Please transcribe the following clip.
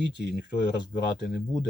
І ніхто його розбирати не буде.